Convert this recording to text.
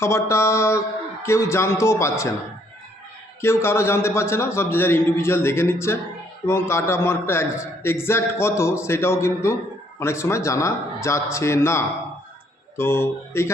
সবারটা কেউ জানতেও পারছে না, কেউ কারো জানতে পারছে না, সব যে যার ইন্ডিভিজুয়াল দেখে নিচ্ছে এবং কাট অফ মার্কটা এক্স্যাক্ট কত সেটাও কিন্তু অনেক সময় জানা যাচ্ছে না। তো এইখানে।